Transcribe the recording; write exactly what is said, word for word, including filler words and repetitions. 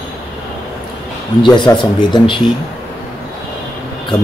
उन जैसा संवेदनशील।